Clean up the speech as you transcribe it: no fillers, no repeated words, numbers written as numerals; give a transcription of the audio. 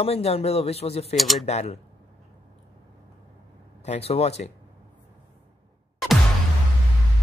Comment down below which was your favorite battle. Thanks for watching.